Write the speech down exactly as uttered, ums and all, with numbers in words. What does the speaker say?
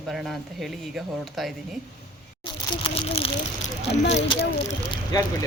ಬರೋಣ ಅಂತ ಹೇಳಿ ಈಗ ಹೊರಡ್ತಾ ಇದ್ದೀನಿ.